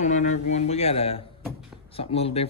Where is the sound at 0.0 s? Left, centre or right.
Centre.